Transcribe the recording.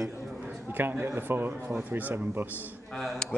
You can't get the 437 bus.